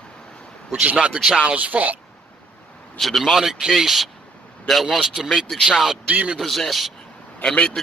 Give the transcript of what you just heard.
Which is not the child's fault. It's a demonic case that wants to make the child demon-possessed and make the